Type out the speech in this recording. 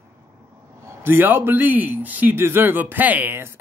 Do y'all believe she deserve a pass?